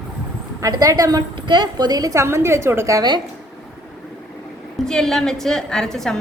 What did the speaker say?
അടുത്തായിട്ട് നമുക്ക് പൊതിയിൽ ചമ്മന്തി വെച്ച് കൊടുക്കാവേ. ഇഞ്ചിയെല്ലാം വെച്ച് അരച്ച.